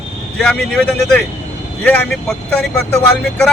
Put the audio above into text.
जे आम्ही निवेदन देतोय, हे आम्ही फक्त आणि फक्त वाल्मिक.